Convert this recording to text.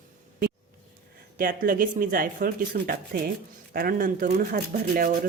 त्यात लगेच मी जायफळ किसून टाकते, कारण नंतरून हात भरल्यावर.